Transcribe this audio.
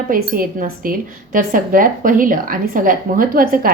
पैसे येत नसतील तर सगळ्यात पहिलं आणि सगळ्यात महत्त्वाचं कारण.